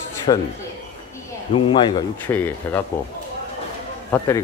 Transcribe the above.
1006마이가 6체에 해갖고 배터리.